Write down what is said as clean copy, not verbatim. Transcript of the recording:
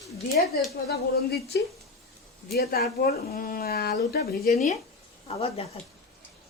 দিয়ে তেজপাতা ফোড়ন দিচ্ছি, দিয়ে তারপর আলুটা ভেজে নিয়ে আবার দেখাচ্ছি।